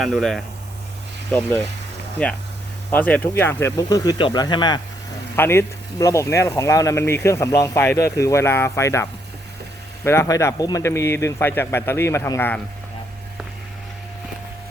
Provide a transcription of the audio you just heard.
การดูแล จบเลย เนี่ย พอเสร็จทุกอย่างเสร็จปุ๊บก็คือจบแล้วใช่ไหมคราวนี้ระบบเนี้ยของเราเนี่ยมันมีเครื่องสำรองไฟด้วยคือเวลาไฟดับ เวลาไฟดับปุ๊บมันจะมีดึงไฟจากแบตเตอรี่มาทำงาน ครับ